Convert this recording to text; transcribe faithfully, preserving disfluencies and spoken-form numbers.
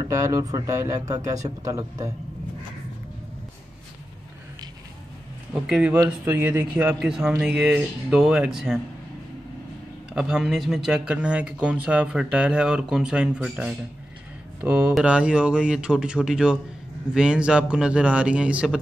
Fertile और fertile egg का कैसे पता लगता है। ओके व्यूअर्स, तो ये देखिए आपके सामने ये दो एग्स हैं। अब हमने इसमें चेक करना है कि कौन सा फर्टाइल है और कौन सा इनफर्टाइल है। तो आ ही होगा, ये छोटी छोटी जो वेन्स आपको नज़र आ रही हैं, इससे पता।